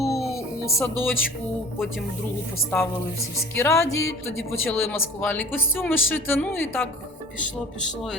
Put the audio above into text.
У садочку, потім другу поставили в сільській раді. Тоді почали маскувальні костюми шити. Ну і так пішло, пішло.